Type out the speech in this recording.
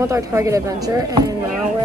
With our Target adventure, and now we're